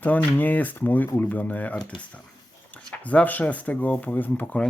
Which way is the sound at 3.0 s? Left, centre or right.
Left.